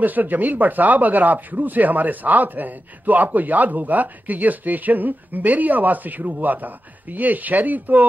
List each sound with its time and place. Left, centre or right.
0.0 s speech: right